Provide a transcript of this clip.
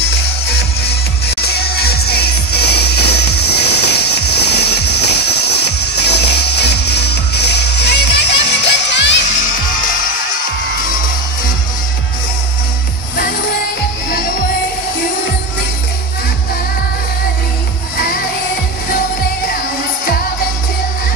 Are you guys having a good time? Right away, you do things to my body. I didn't know that I was starving till I.